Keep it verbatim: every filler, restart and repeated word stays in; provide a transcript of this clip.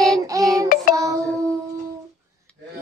Info.